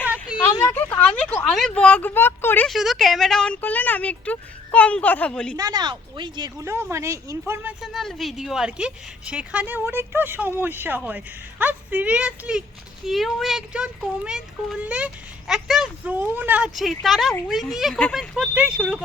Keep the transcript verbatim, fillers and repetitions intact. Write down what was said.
আমাকে আমি আমি বক বক করে শুধু ক্যামেরা অন করলে না আমি একটু কম কথা বলি। না না, ওই যেগুলো মানে ইনফরমেশনাল ভিডিও আর কি, সেখানে ওর একটু সমস্যা হয়। আর সিরিয়াসলি কেউ একজন কমেন্ট করলে একটা জোন আছে, তারা ওই নিয়ে কমেন্ট করতেই শুরু।